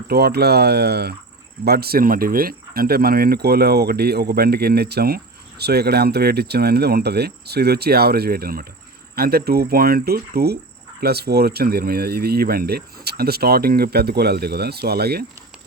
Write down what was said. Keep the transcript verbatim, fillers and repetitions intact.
Total buds అనమాట ఇవి. అంటే మనం ఎన్ని కోలు ఒకటి ఒక బండికి ఎన్ని ఇచ్చాము, సో ఇక్కడ ఎంత వెయిట్ ఇచ్చాము అనేది ఉంటుంది. సో ఇది వచ్చి యావరేజ్ వెయిట్ అనమాట. అంతే two point two plus four వచ్చింది ఇది ఈ బండి. అంటే స్టార్టింగ్ పెద్ద కోలు వెళ్తాయి కదా, సో అలాగే.